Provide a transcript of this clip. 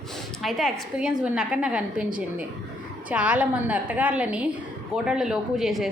అయితే ఎక్స్పీరియన్స్ విన్నాక నాకు అనిపించింది, చాలామంది అత్తగారులని కోడళ్ళు లోకువ చేసేసి.